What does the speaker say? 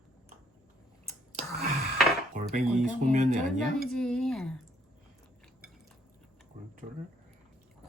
골뱅이 소면이 아니야? 쫄면이지. 골쫄.